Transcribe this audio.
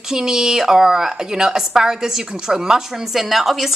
Zucchini or, you know, asparagus. You can throw mushrooms in there. Obviously,